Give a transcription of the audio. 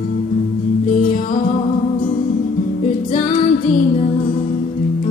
Blir jag utan dina.